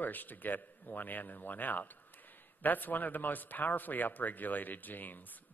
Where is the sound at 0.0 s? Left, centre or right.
Left.